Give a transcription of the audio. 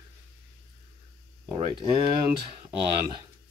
All right, and on.